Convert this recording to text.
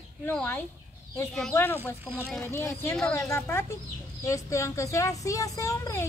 No hay. Bueno, pues como te venía diciendo, ¿verdad, Pati? Aunque sea así, ese hombre.